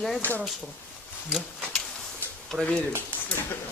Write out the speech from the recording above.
Стреляет хорошо. Да? Проверим.